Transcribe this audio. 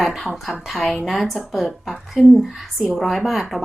ทองคำไทยน่าจะเปิดปรับขึ้น 400 บาทต่อ